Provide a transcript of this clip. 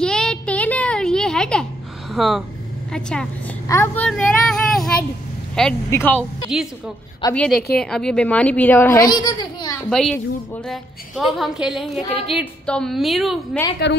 ये टेल है और ये हेड है। हाँ। अच्छा, अब मेरा है हेड। हेड दिखाओ, जीत चुका हूँ। अब ये देखिए, अब ये बेमानी पी रहा है और हेड भाई ये झूठ बोल रहा है। तो अब हम खेलेंगे क्रिकेट। तो मीरू मैं करूँगा।